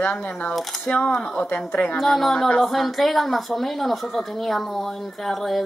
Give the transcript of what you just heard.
Dan en adopción o te entregan? No, los entregan más o menos. Nosotros teníamos entre alrededor.